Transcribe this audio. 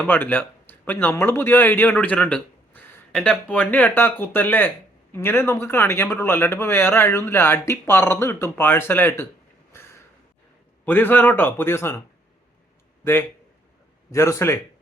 പാടില്ല. അപ്പം നമ്മൾ പുതിയ ഐഡിയ കണ്ടുപിടിച്ചിട്ടുണ്ട്. എന്റെ പൊന്നെ ഏട്ടാ കുത്തല്ലേ, ഇങ്ങനെ നമുക്ക് കാണിക്കാൻ പറ്റുള്ളൂ. അല്ലാണ്ട് ഇപ്പോൾ വേറെ അഴിയൊന്നുമില്ല. അടി പറന്ന് കിട്ടും പാഴ്സലായിട്ട്. പുതിയ സാധനം കേട്ടോ, പുതിയ സാധനം. ദേ ജെറുസലേം.